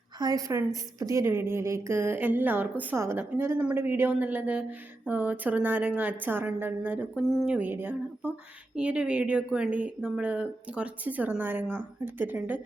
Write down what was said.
Hi friends, പുതിയൊരു വീഡിയോയിലേക്ക് എല്ലാവർക്കും സ്വാഗതം. ഇന്നത്തെ നമ്മുടെ വീഡിയോ എന്നുള്ളത് ചെറുനാരങ്ങ അച്ചാറുണ്ടെന്നൊരു കുഞ്ഞു വീഡിയോ ആണ്. അപ്പോൾ ഈ ഒരു വീഡിയോയ്ക്ക് വേണ്ടി നമ്മൾ കുറച്ച് ചെറുനാരങ്ങ എടുത്തിട്ടുണ്ട്.